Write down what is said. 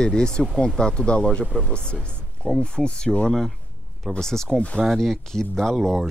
Endereço e o contato da loja para vocês. Como funciona para vocês comprarem aqui da loja.